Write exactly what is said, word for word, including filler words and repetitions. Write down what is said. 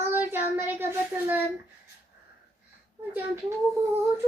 Olur camları kapatalım. Hocam çok.